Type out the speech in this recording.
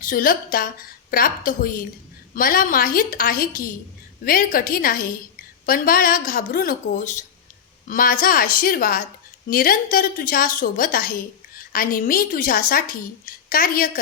सुलभता प्राप्त होईल. मला माहीत आहे की वेळ कठीण आहे, पण बाळा, घाबरू नकोस. माझा आशीर्वाद निरंतर तुझ्या सोबत आहे आणि मी तुझ्यासाठी कार्य.